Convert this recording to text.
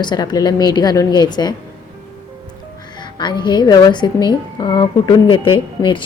आपल्याला मीठ घालून घ्यायचं आहे आणि हे व्यवस्थित मी कुटून घेते मिरची.